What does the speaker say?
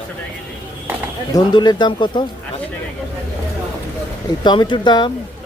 ধুন্দুলের দাম কত? এই টমেটোর দাম?